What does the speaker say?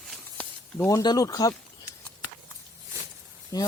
โดนแต่หลุดครับ